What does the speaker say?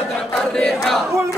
الريحة.